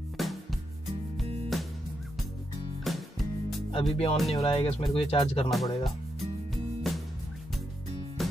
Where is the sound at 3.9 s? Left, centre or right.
Left.